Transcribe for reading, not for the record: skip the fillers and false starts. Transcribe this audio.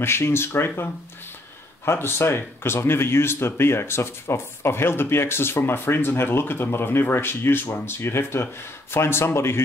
Machine scraper? Hard to say, because I've never used the Biax. I've held the Biaxes from my friends and had a look at them, but I've never actually used one. So you'd have to find somebody who